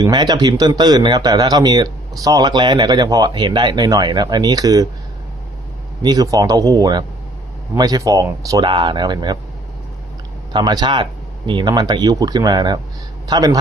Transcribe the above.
ถึงแม้จะพิมพ์ตื้นๆนะครับ แต่ถ้าเขามีซอกรักแร้เนี่ยก็ยังพอเห็นได้หน่อยๆนะครับ อันนี้คือ นี่คือฟองเต้าหู้นะครับ ไม่ใช่ฟองโซดานะครับเห็นไหมครับ ธรรมชาตินี่น้ำมันตังอิ้วผุดขึ้นมานะครับ ถ้าเป็น